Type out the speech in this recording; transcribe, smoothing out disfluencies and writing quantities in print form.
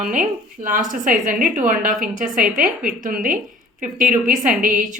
Last size అండి, 2.5 inches అయితే width ఉంది. 50 రూపీస్ అండి ఈచ్.